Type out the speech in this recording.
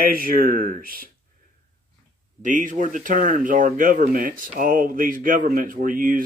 Measures. These were the terms our governments, all these governments were using.